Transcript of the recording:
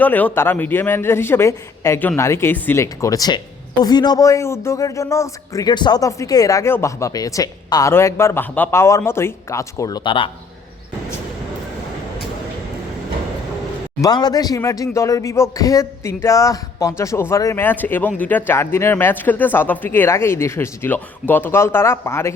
দলেও তারা media manager হিসেবে একজন নারীকেই সিলেক্ট করেছে। অভিনব এই উদ্যোগের জন্য ক্রিকেট সাউথ আফ্রিকা এর আগেও বাহবা পেয়েছে, আরও একবার বাহবা পাওয়ার মতোই কাজ করলো তারা। বাংলাদেশ ইমার্জিং দলের বিপক্ষে 3টা 50 ওভারের ম্যাচ এবং 2টা 4 দিনের ম্যাচ খেলতে সাউথ আফ্রিকা এর আগেই দেশে এসেছিল। গতকাল তারা পা রেখে।